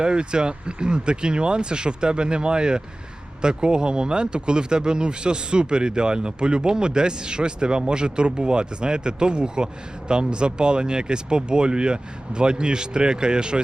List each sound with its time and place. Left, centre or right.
0.0 s speech: right